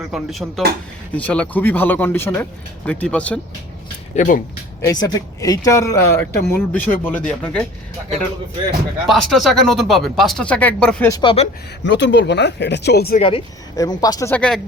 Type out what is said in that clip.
Condition তো ইনশাল্লাহ খুবই ভালো কন্ডিশনের, দেখতেই পাচ্ছেন। এবং এই সাথে এইটার একটা মূল বিষয় বলে দিই আপনাকে, এটা পাঁচটা চাকা নতুন পাবেন, পাঁচটা চাকা একবার ফ্রেশ পাবেন, নতুন বলবো না, এটা চলছে গাড়ি, এবং পাঁচটা চাকা।